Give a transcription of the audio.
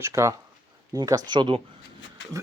Linka z przodu.